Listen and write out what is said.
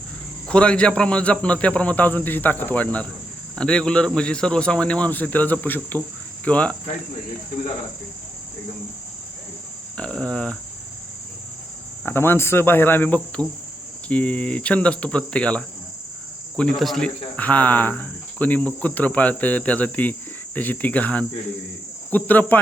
खुराक ज्याप्रमाणे जपणार त्याप्रमाणे अजून तिची ताकद वाढणार आणि रेग्युलर म्हणजे सर्वसामान्य माणूस आहे त्याला जपू शकतो किंवा काहीच नाही, कमी जागा लागते एकदम. आता माणसं बाहेर आम्ही बघतो की छंद असतो प्रत्येकाला, कोणी तसली हा कोणी मग कुत्रं पाळतं, त्याची ती गहाण पेडिग्री. कुत्रं.